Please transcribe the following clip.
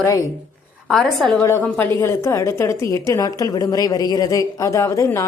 அரசு அலுவலகம், பள்ளிகளுக்கு அடுத்தடுத்து 8 நாட்கள் விடுமுறை வருகிறது. அதாவது.